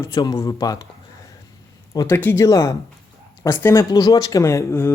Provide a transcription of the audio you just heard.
В цьому випадку. Отакі діла. А з тими плужочками.